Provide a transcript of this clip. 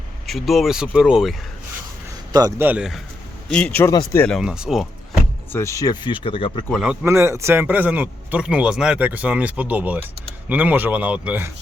Чудовий, суперовий. Так, далі. І чорна стеля у нас. О, це ще фішка така прикольна. От мене ця імпреза, ну, торкнула, знаєте, якось вона мені сподобалась. Ну не може вона от.